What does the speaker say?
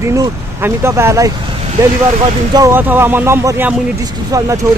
दिनु, हामी तपाईँहरूलाई डेलिभर गरिदिन्छौँ। अथवा म नम्बर यहाँ मुनि डिस्क्रिप्सनमा छोडिदिन्छु।